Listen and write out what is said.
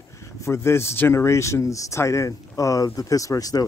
for this generation's tight end of the Pittsburgh Steelers.